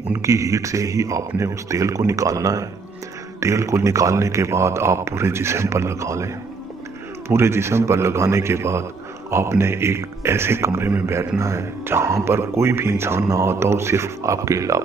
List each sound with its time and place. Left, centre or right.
0.2 s a man's voice: right